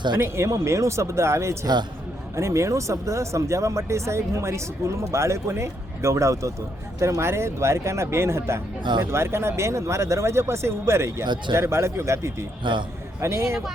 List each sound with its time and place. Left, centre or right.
0.2 s speech: right
8.8 s speech: right
9.0 s speech: right